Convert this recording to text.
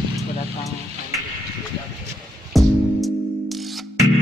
Kita datang.